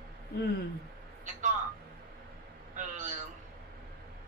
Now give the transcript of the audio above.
อืม แล้วก็ เออ